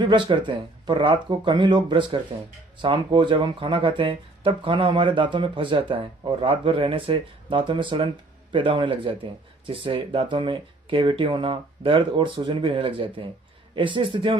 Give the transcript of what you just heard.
Brush करते हैं, पर रात को कम ही लोग ब्रश करते हैं। शाम को जब हम खाना खाते हैं तब खाना हमारे दांतों में फंस जाता है और रात भर रहने से दांतों में सड़न पैदा होने लग जाती है, जिससे दांतों में कैविटी होना, दर्द और सूजन भी रहने लग जाते हैं। ऐसी स्थितियों।